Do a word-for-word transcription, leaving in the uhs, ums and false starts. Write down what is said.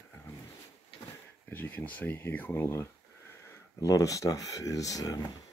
Um, as you can see here, quite a lot, a lot of stuff is um,